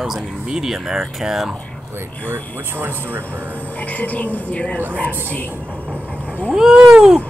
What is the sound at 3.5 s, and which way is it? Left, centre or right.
Speech, left.